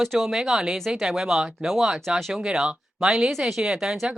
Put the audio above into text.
ဟိုစတိုမဲကလေဆိပ်တိုက်ပွဲမှာလုံးဝကျရှုံးခဲ့တာမိုင်40ရှိတဲ့သံချပ်က